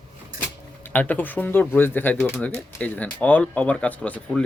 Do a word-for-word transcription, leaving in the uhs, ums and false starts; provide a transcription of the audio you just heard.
আরেকটা খুব সুন্দর ড্রেস দেখাই দিব আপনাদেরকে। এই যে দেখেন, অল ওভার কাজ করা আছে ফুললি।